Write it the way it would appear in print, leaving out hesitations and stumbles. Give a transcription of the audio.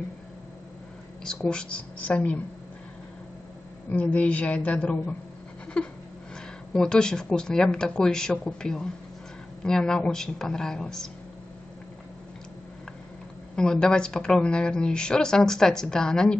И скушать самим, не доезжая до друга. Вот, очень вкусно. Я бы такую еще купила. Мне она очень понравилась. Вот, давайте попробуем, наверное, еще раз. Она, кстати, да, она не